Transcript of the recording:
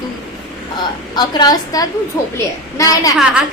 11 वाजता तू झोपली आहे. नाही नाही. हा.